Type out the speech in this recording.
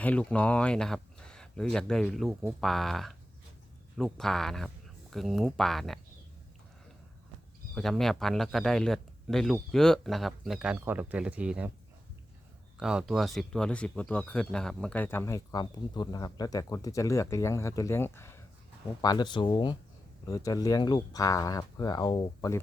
ให้ลูกน้อยนะครับ หรืออยากได้ลูกหมูป่า ลูกผ่านะครับกึ่งหมูป่าเนี่ย ก็จะแม่พันธุ์แล้วก็ได้เลือดได้ลูกเยอะนะครับ ในการคลอดออกแต่ละทีนะครับ9ตัว10ตัวหรือ10กว่าตัวขึ้นนะครับ มันก็จะทำให้ความคุ้มทุนนะครับ แล้วแต่คนที่จะเลือกเลี้ยงนะครับ จะเลี้ยง หมูป่าเลือดสูง หรือจะเลี้ยงลูกผ่าครับเพื่อเอาปริ